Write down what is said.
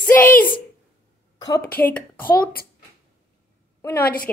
Says Cupcake Cult. Well, no, I'm just kidding.